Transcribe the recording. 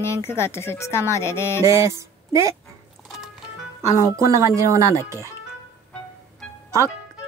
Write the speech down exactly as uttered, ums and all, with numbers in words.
年くがつふつかまでです。です。で、あの、こんな感じのなんだっけ。あ、